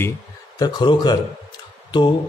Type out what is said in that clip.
तर खरोखर तो.